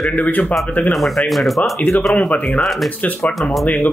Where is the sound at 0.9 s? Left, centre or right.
Centre.